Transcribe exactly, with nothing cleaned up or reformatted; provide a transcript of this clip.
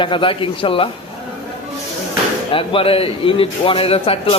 দেখা যাক ইনশাল্লাহ। একবারে ইউনিট ওয়ানের চারতলা।